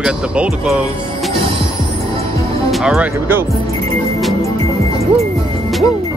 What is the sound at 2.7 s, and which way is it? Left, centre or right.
Speech, centre.